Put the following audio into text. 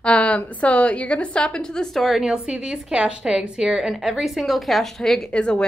So you're going to stop into the store and you'll see these cash tags here, and every single cash tag is a win.